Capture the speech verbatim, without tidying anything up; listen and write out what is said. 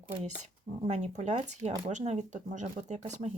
Якоїсь маніпуляції, або ж навіть тут може бути якась магія.